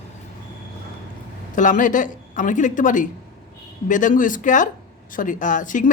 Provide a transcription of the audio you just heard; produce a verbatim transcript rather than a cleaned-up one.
তাহলে আমরা এটা আমরা কি লিখতে পারি? বেদাঙ্গ square, sorry, sigma.